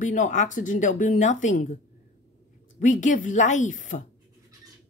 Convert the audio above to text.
Be no oxygen. There'll be nothing. We give life.